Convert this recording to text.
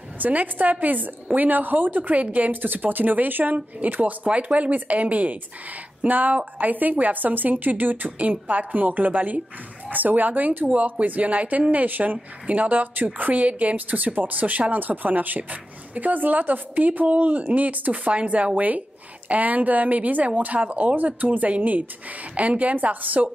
The next step is we know how to create games to support innovation. It works quite well with MBAs. Now, I think we have something to do to impact more globally. So we are going to work with United Nations in order to create games to support social entrepreneurship. Because a lot of people need to find their way, and maybe they won't have all the tools they need. And games are so